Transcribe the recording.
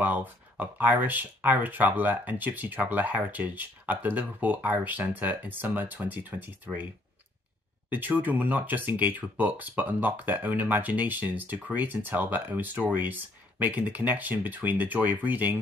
Of Irish, Irish Traveller and Gypsy Traveller heritage at the Liverpool Irish Centre in summer 2023. The children will not just engage with books but unlock their own imaginations to create and tell their own stories, making the connection between the joy of reading.